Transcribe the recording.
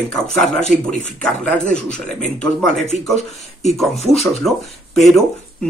Encauzarlas y purificarlas de sus elementos maléficos y confusos, ¿no? Pero